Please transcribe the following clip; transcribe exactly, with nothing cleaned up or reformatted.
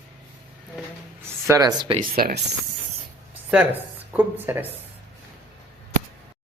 સરસ ભાઈ, સરસ સરસ, ખૂબ સરસ.